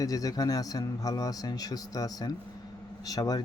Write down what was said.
যে যেখানে আছেন ভালো আছেন, সুস্থ আছেন, সবার।